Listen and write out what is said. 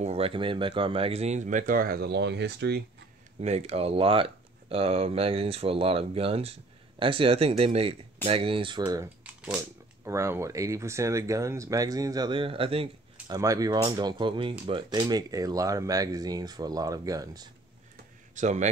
Recommend MecGar magazines. MecGar has a long history. Make a lot of magazines for a lot of guns. Actually, I think they make magazines for what around 80% of the guns magazines out there. I think I might be wrong. Don't quote me, but they make a lot of magazines for a lot of guns. So